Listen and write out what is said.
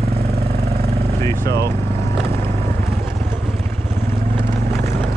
See, so.